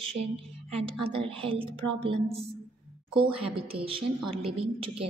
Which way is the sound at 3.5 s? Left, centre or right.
Centre.